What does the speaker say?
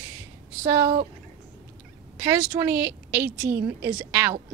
So, PES 2018 is out.